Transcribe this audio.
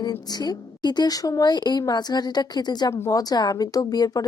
নিচ্ছি। শীতের সময় এই মাছ ঘাটিটা খেতে যা মজা, আমি তো বিয়ের পরে।